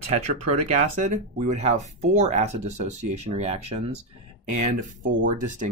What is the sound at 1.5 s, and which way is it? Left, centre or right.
Speech, right.